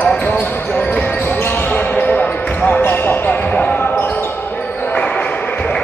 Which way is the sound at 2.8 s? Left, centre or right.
Left.